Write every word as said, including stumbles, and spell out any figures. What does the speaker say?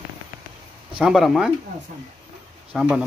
சாம்பாராம்மா? Sambar. Sambar.